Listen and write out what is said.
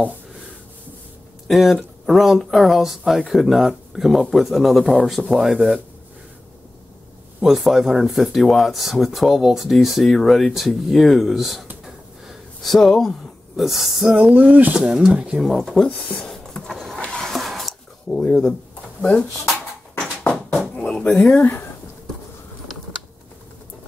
And around our house, I could not come up with another power supply that was 550 watts with 12 volts DC ready to use. So the solution I came up with, clear the bench a little bit here.